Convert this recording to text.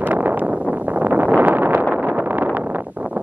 (no speech)